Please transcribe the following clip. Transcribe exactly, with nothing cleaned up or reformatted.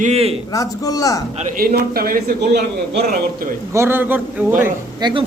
রাজগোল্লা। আর এই নটটা বেরিয়েছে গোল্লার গড়া করতে ভাই। গড়ার গড়, ওরে একদম।